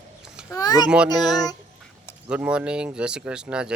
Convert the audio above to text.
Good morning, good morning, Jay Shri Krishna, Jay.